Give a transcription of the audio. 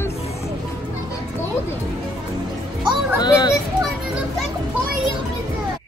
It's golden. Oh, look at this one. It looks like a party up in there.